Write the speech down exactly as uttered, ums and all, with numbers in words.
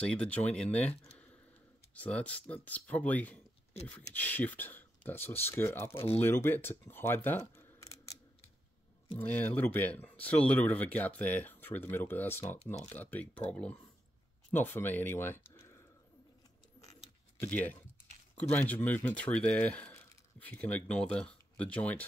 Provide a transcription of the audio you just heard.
See the joint in there? So that's, that's probably, if we could shift that sort of skirt up a little bit to hide that. Yeah, a little bit. Still a little bit of a gap there through the middle, but that's not, not a big problem. Not for me anyway. But yeah, good range of movement through there, if you can ignore the, the joint.